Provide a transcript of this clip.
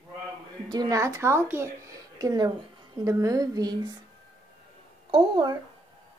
Do not talk in the movies or.